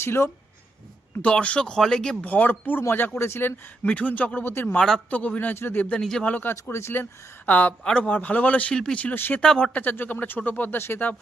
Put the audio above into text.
ছিল। দর্শক হলে গিয়ে ভরপুর মজা করেছিলেন। মিঠুন চক্রবর্তীর মারাত্মক অভিনয় ছিল, দেবদা নিজে ভালো কাজ করেছিলেন, আরও ভালো ভালো শিল্পী ছিল। শ্বেতা ভট্টাচার্যকে আমরা ছোটো পর্দা শ্বেতা।